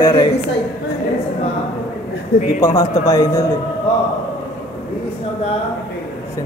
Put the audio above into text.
Di pa nga ito final eh. Oh, this is now the